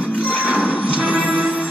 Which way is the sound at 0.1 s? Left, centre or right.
Left.